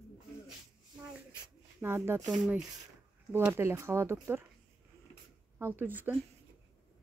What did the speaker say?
Мына однотонный, булар деле холодоктор, 600дөн.